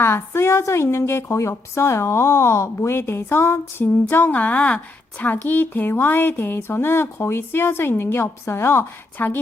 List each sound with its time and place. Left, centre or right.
0.0 s speech: left
4.1 s speech: left